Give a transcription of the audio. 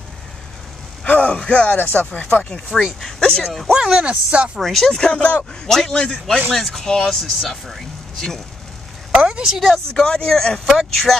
Oh god, that's a fucking freak. This shit, White Lens is suffering. She just comes out. White Lens causes suffering. Only thing she does is go out here and fuck trash.